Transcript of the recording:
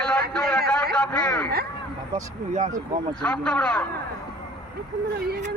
বাতাস ইয়ে আছে, কম আছে।